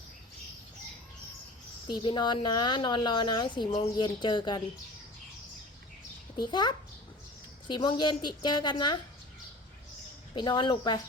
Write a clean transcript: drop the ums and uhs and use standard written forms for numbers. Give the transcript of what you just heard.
ตีไปนอนนะ นอนรอนะ4 โมงเย็นเจอกัน ตีครับ4 โมงเย็นติเจอกันนะ ไปนอนลูกไป